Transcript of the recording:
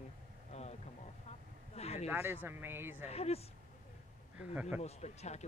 Come off. Dude, that is amazing. That is one of the most spectacular.